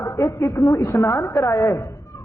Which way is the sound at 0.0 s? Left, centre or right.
Left.